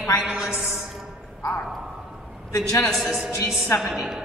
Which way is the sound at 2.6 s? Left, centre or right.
Left.